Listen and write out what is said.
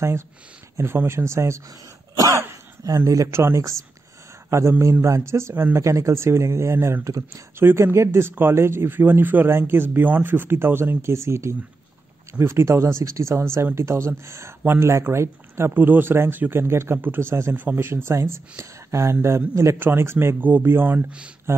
Science, information science, and electronics are the main branches, and mechanical, civil, and aeronautical. So you can get this college even if your rank is beyond 50,000 in KCET, 50,000, 60,000, 70,000, 1 lakh, right? Up to those ranks you can get computer science, information science, and electronics may go beyond.